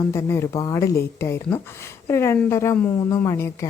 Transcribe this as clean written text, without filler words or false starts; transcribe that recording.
തന്നെ ഒരുപാട് ലേറ്റായിരുന്നു. ഒരു 2:30-3 മണിയൊക്കെ.